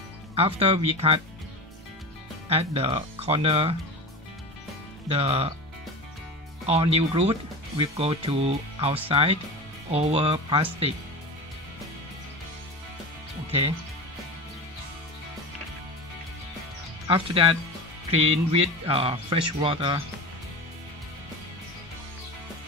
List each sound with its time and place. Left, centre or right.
0.4 s speech: centre
2.5 s speech: centre
5.0 s speech: centre
6.6 s speech: centre
13.5 s speech: centre
17.1 s speech: centre